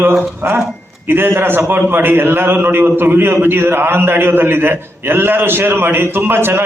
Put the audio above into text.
ಇದೇ ತರ ಸಪೋರ್ಟ್ ಮಾಡಿ ಎಲ್ಲರೂ. ನೋಡಿ, ಇವತ್ತು ವಿಡಿಯೋ ಬಿಟ್ಟಿದ್ದಾರೆ, ಆನಂದ್ ಆಡಿಯೋದಲ್ಲಿದೆ. ಎಲ್ಲರೂ ಶೇರ್ ಮಾಡಿ, ತುಂಬಾ ಚೆನ್ನಾಗಿ.